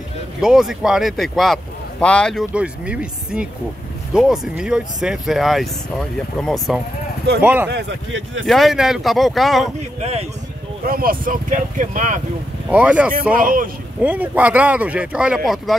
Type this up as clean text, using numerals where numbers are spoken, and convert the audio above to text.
12,44. Palio 2005, R$ 12.800. Olha aí a promoção. 2010. Bora. Aqui é 16. E aí, Nélio, tá bom o carro? 2010. Promoção, quero queimar, viu? Olha só. Hoje. Um no quadrado, gente. Olha a oportunidade.